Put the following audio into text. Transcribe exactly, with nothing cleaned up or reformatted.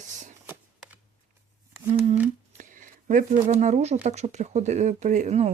Угу. Випливе наружу, так що приходить, при, ну,